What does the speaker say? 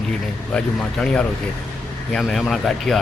બાજુમાં ચણિયારો છે, ત્યાં મેં હમણાં ગાંઠિયા.